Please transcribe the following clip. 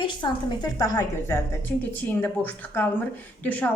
5 sm daha gözəldir. Çünki çiyində boşluq qalmır. Döş.